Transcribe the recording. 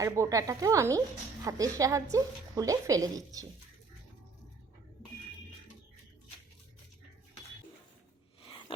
আর বোটাটাকেও আমি হাতের সাহায্যে খুলে ফেলে দিচ্ছি।